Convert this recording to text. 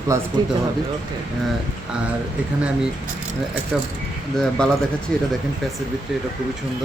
Plus করতে হবে। আর এখানে আমি একটা বালা দেখাচ্ছি, এটা দেখেন প্যাচের ভিতরে, এটা খুবই সুন্দর।